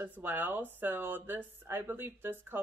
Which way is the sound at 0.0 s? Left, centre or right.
Right.